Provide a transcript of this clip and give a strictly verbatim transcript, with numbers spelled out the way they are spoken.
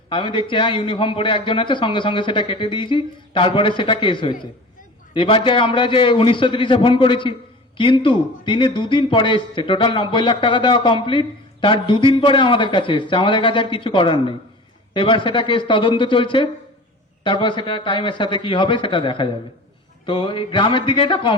আমি দেখছি হ্যাঁ ইউনিফর্ম পরে একজন আছে, সঙ্গে সঙ্গে সেটা কেটে দিয়েছি, তারপরে সেটা কেস হয়েছে। এবার যে আমরা যে উনিশশো তিরিশে ফোন করেছি, কিন্তু তিনি দুদিন পরে এসছে, টোটাল নব্বই লাখ টাকা দেওয়া কমপ্লিট, তার দুদিন পরে আমাদের কাছে এসছে, আমাদের কাছে আর কিছু করার নেই। এবার সেটা কেস তদন্ত চলছে, তারপর সেটা টাইমের সাথে কি হবে সেটা দেখা যাবে। তো এই গ্রামের দিকে এটা কম।